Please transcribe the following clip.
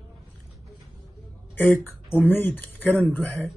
एक उम्मीद की किरण जो है।